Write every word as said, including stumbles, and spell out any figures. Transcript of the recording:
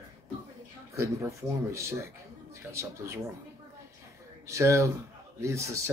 Couldn't perform. He's sick. He's got something's wrong. So, needless to say,